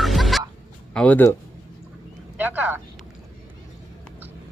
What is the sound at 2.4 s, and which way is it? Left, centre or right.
Speech, centre.